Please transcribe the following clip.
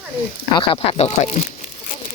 เอาขาผัดต่อข่อย